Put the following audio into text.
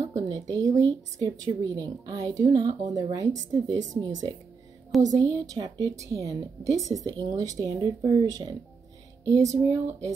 Welcome to Daily Scripture Reading. I do not own the rights to this music. Hosea chapter 10. This is the English Standard Version. Israel is